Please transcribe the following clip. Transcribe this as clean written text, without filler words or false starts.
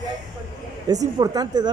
Es importante dar